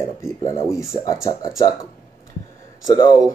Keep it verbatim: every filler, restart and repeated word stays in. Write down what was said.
People, and we say attack, attack. So now.